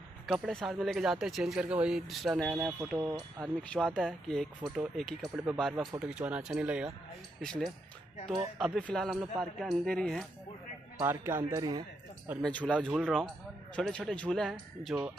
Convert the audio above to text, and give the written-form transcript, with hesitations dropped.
कपड़े साथ में लेके जाते हैं, चेंज करके वही दूसरा नया नया फ़ोटो आदमी खिंचवाता है कि एक फ़ोटो एक ही कपड़े पे बार बार फ़ोटो खिंचवाना अच्छा नहीं लगेगा, इसलिए। तो अभी फ़िलहाल हम लोग पार्क के अंदर ही हैं, पार्क के अंदर ही हैं और मैं झूला झूल रहा हूँ। छोटे छोटे झूले हैं जो।